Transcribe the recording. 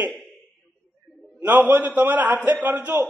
ન હોય તો તમારા હાથે કરજો.